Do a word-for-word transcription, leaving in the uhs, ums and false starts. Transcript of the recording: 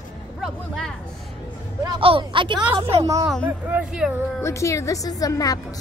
Bro, we're last. Oh, I can call my mom. Right here. Look here, this is the map.